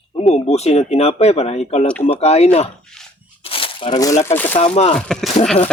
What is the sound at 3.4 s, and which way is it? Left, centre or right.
Crumpling, left.